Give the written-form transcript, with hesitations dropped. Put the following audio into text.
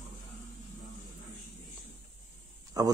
Abo.